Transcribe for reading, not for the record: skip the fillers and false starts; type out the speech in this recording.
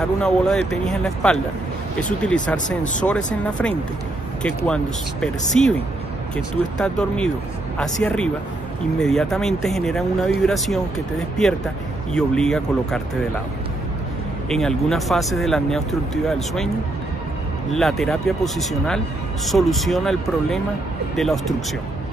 Una bola de tenis en la espalda es utilizar sensores en la frente que cuando perciben que tú estás dormido hacia arriba, inmediatamente generan una vibración que te despierta y obliga a colocarte de lado. En algunas fases de la apnea obstructiva del sueño, la terapia posicional soluciona el problema de la obstrucción.